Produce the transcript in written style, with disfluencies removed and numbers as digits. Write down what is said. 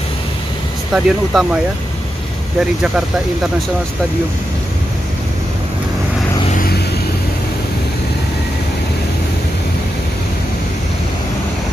Stadion utama ya dari Jakarta International Stadium.